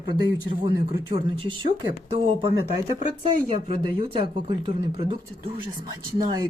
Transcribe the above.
Продаю червону ікру чорну чи щуки, то пам'ятайте про це, я продаю цей аквакультурний продукт, це дуже смачна.